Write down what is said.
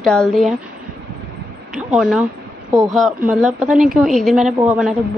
डाल दिए। और ना पोहा, मतलब पता नहीं क्यों एक दिन मैंने पोहा बनाया था।